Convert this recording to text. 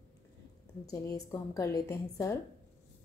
तो चलिए इसको हम कर लेते हैं सर्व।